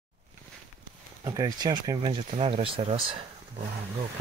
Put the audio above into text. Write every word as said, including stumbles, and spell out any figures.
Ok, ciężko mi będzie to nagrać teraz, bo GoPro.